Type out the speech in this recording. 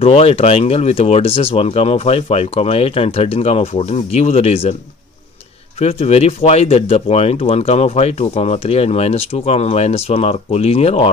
Draw a triangle with the vertices 1, 5, 5, 8 and 13, 14. Give the reason. Fifth, verify that the point 1, 5, 2, 3 and -2, -1 are collinear or